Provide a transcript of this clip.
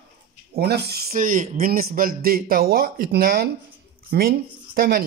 ونفس الشيء بالنسبة ل D تا هو 2 من 8.